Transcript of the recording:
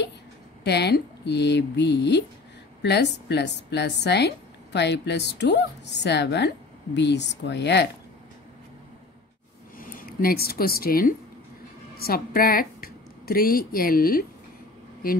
10ab plus plus plus sign 5 plus 2 7b square. Next question, subtract 3L.